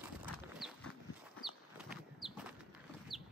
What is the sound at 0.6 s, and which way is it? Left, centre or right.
Horse, centre.